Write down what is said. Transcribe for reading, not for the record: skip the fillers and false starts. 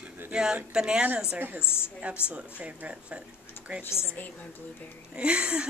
Yeah, like bananas are his absolute favorite, but grapes. Just ate my blueberry.